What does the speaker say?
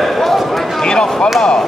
Geh doch voller.